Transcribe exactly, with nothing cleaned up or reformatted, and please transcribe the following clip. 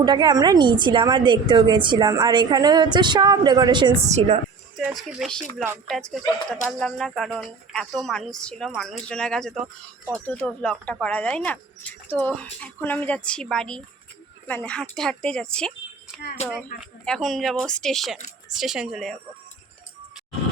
ওটাকে আমরা নিয়েছিলাম আর দেখতেও গেছিলাম। আর এখানে হচ্ছে সব ডেকোরেশনস ছিল। তো আজকে বেশি ব্লগটা আজকে করতে পারলাম না, কারণ এত মানুষ ছিল, মানুষজনের কাছে তো অত তো ব্লগটা করা যায় না। তো এখন আমি যাচ্ছি বাড়ি, মানে হাঁটতে হাঁটতে যাচ্ছি। তো এখন যাব স্টেশন, স্টেশন চলে যাবো।